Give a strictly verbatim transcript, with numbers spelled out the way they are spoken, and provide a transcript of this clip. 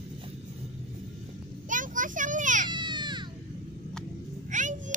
Yang kosong ya? Anjing.